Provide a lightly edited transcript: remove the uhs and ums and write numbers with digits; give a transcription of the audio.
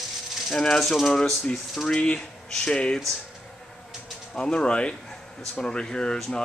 And as you'll notice, the three shades on the right, this one over here is not